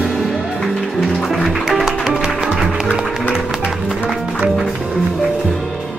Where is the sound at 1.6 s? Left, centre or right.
Centre.